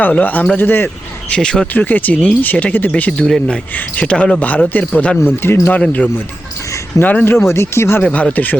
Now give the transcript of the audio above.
হলো, আমরা যদি সে শত্রুকে চিনি, সেটা কিন্তু বেশি দূরের নয়, সেটা হলো ভারতের প্রধানমন্ত্রী নরেন্দ্র মোদী। নরেন্দ্র মোদী কীভাবে ভারতের শত্রু?